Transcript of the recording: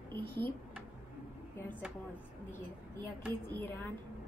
Egipto, ya no sé cómo dije, y aquí es Irán.